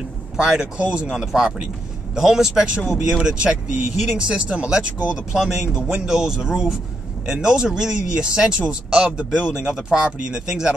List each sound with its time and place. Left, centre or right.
0.4 s speech: centre
1.1 s speech: centre
5.4 s speech: centre